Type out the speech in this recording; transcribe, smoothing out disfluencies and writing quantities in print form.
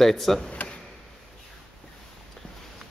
Altezza.